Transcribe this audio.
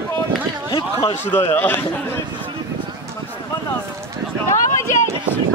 Hep karşıda ya. Bravo Cenk.